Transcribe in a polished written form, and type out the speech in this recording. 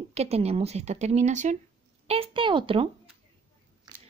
Que tenemos esta terminación. Este otro.